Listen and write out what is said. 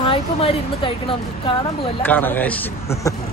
സായിപ്പന്മാരിരുന്ന് കഴിക്കണം, നമുക്ക് കാണാൻ പോവല്ല. കാണാം guys.